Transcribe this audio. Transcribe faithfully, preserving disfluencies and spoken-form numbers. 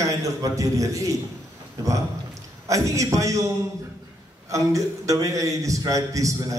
Kind of material aid. Diba? I think iba yung ang the way I describe this when I